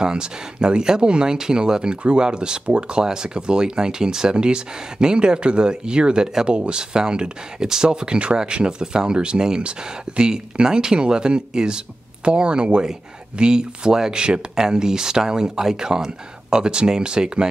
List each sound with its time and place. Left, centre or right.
0.0 s speech: right